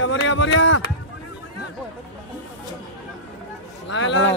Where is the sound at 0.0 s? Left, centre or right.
Left.